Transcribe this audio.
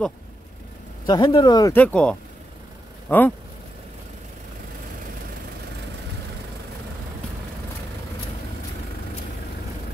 자, 핸들을 댔고, 어?